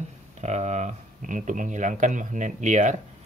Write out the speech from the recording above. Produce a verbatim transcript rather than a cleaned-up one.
uh, untuk menghilangkan magnet liar.